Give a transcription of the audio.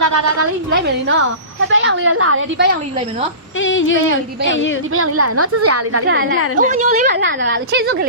ဒါလေးယူလိုက်မယ်လေနော်။ဟဲ့ပဲရောင်လေးလည်းလှတယ်ဒီပဲရောင်လေးယူလိုက်မယ်နော်။ အေးယူယူ ဒီပဲရောင်လေးဒီပဲရောင်လေးလှတယ်နော်ချစ်စရာလေးဒါလေး လှလှအိုညိုလေးပါလှတယ်လားချစ်စုက